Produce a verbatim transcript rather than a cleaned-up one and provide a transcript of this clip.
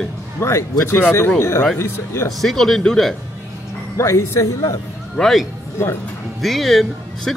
Right. To clear out the room, right? yeah, He said, yeah. Cinco didn't do that. Right. He said he left. Right. Right. Then Cinco.